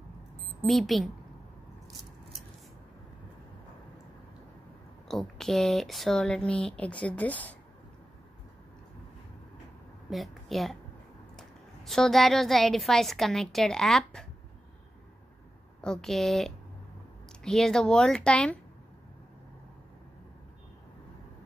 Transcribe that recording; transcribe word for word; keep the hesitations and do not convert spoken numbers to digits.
Beeping. Okay, so let me exit this. Back, yeah. So that was the Edifice Connected app. Okay, here's the world time.